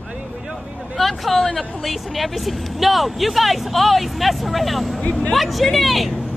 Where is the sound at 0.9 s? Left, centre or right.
Centre.